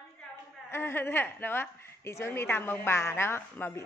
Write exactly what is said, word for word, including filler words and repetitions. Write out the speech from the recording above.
À, đó, đi xuống đi thăm ông bà đó mà bị.